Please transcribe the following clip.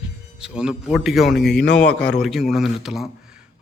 So வந்து portico நீங்கள் Innova car வரைக்கும் கொண்டு வந்து நிறுத்தலாம்.